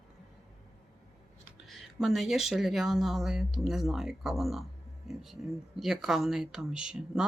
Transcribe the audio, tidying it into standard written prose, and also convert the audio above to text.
У мене є шелеріана, але я там не знаю, яка вона, яка в неї там ще.